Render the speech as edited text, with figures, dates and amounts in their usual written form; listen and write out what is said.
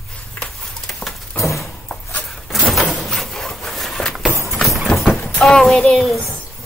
Oh, it is.